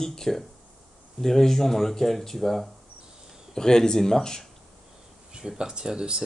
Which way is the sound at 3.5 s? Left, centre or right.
Centre.